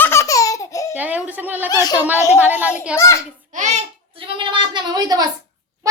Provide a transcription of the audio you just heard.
या एवढ्याशा मुलाला कळतं. मला ते भाड्याला आले की आपण लगेच. ए, तुझ्या मम्मीला मारत नाही मग इथं बस.